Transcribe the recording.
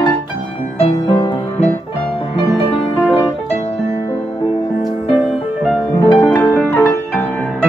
(no speech)